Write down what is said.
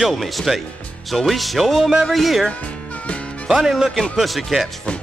Show Me State, so we show 'em every year. Funny-looking pussycats from